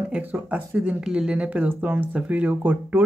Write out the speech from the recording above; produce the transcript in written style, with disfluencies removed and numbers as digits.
180 दिन के लिए लेने पे दोस्तों हम सभी लोगों को।